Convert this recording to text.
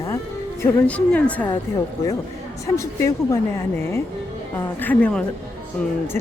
결혼 10년 차 되었고요. 30대 후반의 아내, 가명을 제가.